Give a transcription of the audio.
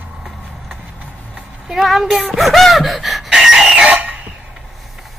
You know, I'm getting.